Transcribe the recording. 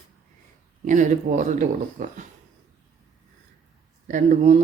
ഇങ്ങനെ ഒരു പോറൽ കൊടുക്കുക. 2-3.